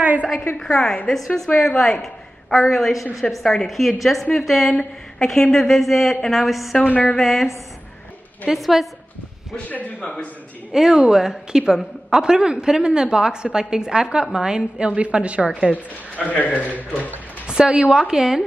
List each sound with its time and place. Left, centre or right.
0.0 s a sound: right
0.7 s a woman's voice: centre
6.9 s speech: left
7.2 s a woman's voice: centre
8.5 s a woman's voice: centre
9.7 s a man's voice: left
10.7 s a woman's voice: centre
15.7 s a man's voice: left
17.5 s a woman's voice: centre